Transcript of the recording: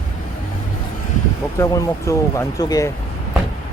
먹자골목 쪽 안쪽에.